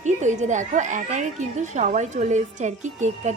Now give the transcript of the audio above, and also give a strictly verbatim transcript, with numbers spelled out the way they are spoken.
তো এই যে দেখো, একে একে কিন্তু সবাই চলে এসেছে আর কি কেক।